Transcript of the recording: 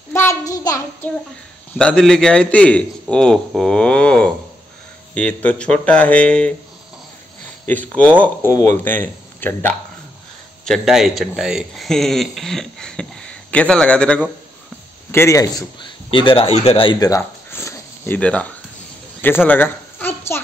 दादी दादी लेके आई थी। ओहो, ये तो छोटा है, इसको वो बोलते हैं चड्डा, चड्डा है, चड्डा है। कैसा लगा तेरे को? केरी आइसू, इधर आ, इधर आ, इधर आ, इधर आ। कैसा लगा? अच्छा।